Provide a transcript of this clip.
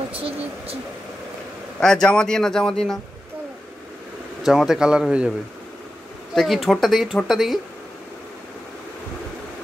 মুছে দিচ্ছি। হ্যাঁ, জামা দিয়ে না, জামা দিয়ে না, জামাতে কালার হয়ে যাবে। দেখি ঠোঁটটা দেখি, ঠোঁটটা দেখি।